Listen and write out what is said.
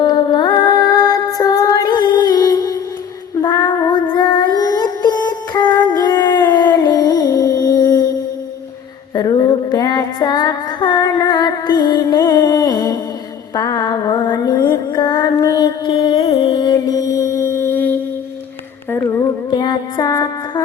चोळी भाऊजई तिथं गेली, रुपयाचा खणा तिने पावली कमी केली, रुपयाचा.